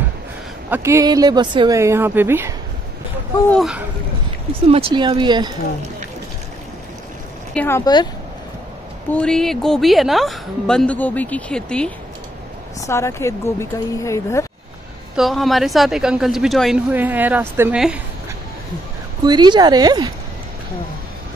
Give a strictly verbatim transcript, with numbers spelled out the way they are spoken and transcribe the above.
अकेले बसे हुए हैं यहाँ पे भी। ओह, इसमें मछलियाँ भी है। यहाँ पर पूरी गोभी है ना, बंद गोभी की खेती, सारा खेत गोभी का ही है इधर। तो हमारे साथ एक अंकल जी भी ज्वाइन हुए हैं रास्ते में। कुरी जा रहे हैं।